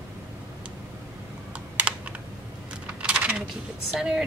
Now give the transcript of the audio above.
Trying to keep it centered.